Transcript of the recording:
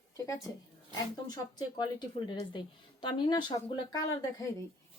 ঠিক আছে? একদম সবচেয়ে কোয়ালিটিফুল ড্রেস দিই। তো আমি না সবগুলো কালার দেখাই দিই।